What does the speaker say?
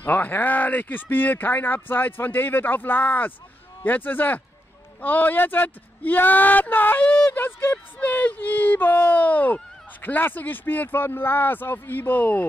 Oh, herrlich gespielt. Kein Abseits von David auf Lars. Jetzt ist er. Oh, jetzt hat... Ja, nein, das gibt's nicht, Ibo. Klasse gespielt von Lars auf Ibo.